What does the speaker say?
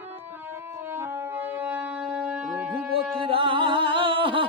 Raghupati.